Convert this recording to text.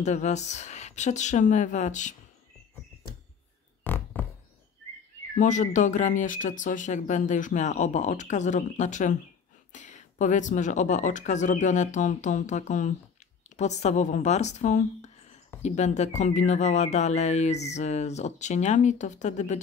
Was przetrzymywać. Może dogram jeszcze coś, jak będę już miała oba oczka zrobione, znaczy powiedzmy, że oba oczka zrobione tą taką podstawową warstwą i będę kombinowała dalej z odcieniami, to wtedy